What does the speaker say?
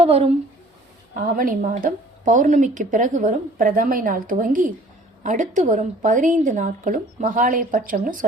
வரும்? ஆவணி மாதம் பௌர்ணமிக்கு பிறகு வரும் பிரதமை நாள் துவங்கி அடுத்து வரும் 15 நாட்களும் மகாலய பட்சம்னு.